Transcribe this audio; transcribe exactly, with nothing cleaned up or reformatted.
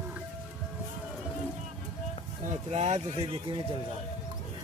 चला तो सही, किवें चलदा।